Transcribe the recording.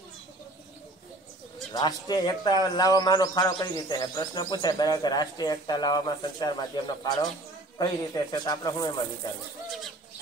રાષ્ટ્રીય એકતા લાવવામાં ફાળો કઈ રીતે છે? પ્રશ્ન પૂછાય બરાબર કે રાષ્ટ્રીય એકતા લાવવામાં સંચાર માધ્યમનો ફાળો કઈ રીતે છે, તો આપણે શું એમાં વિચારવું?